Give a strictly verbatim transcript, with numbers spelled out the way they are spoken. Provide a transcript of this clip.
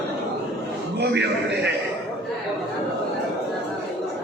கோபி அவர்களே.